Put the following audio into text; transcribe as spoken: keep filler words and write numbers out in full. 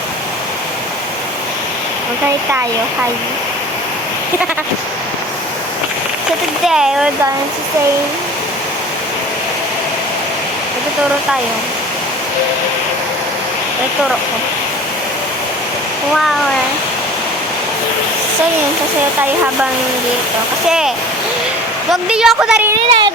Mag-hi tayo. Hi. So today, we're going to say, magtuturo tayo. Tuturo ko. Wow. So yun, sasayaw tayo habang dito. Kasi, wag niyo ako naririnig.